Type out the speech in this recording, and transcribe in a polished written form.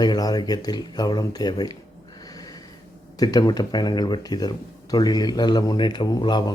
ஆரோக்கியத்தில் கவனம் தேவை. திட்டமிட்ட பயணங்கள் வெற்றி தரும். தொழிலில் நல்ல முன்னேற்றமும் லாபம்.